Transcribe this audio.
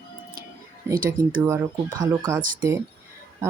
এটা কিন্তু আরও খুব ভালো কাজ দেয়।